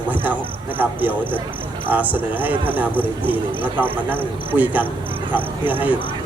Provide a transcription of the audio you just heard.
ไว้แล้วนะครับ เดี๋ยวจะ เสนอให้ท่านนายอำเภออีกทีหนึ่งแล้วก็มานั่งคุยกันนะครับเพื่อให้